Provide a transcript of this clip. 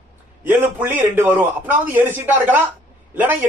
7.2 வரும். அப்படின்னா வந்து 7 சீட்டா இருக்கலாம், இல்லைன்னா.